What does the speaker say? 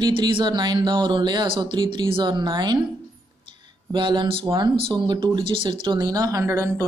3 3s are 9 தான் வரும் இல்லையா? So 3 3s are 9, balance 1. So உங்கள் 2 டிஜிட்ஸ் எடுத்துகிட்டு வந்தீங்கன்னா 120.